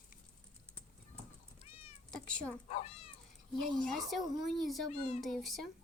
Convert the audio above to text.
Так що, я сьогодні заблудився.